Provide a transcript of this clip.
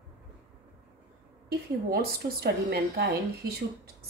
If he wants to study mankind, he should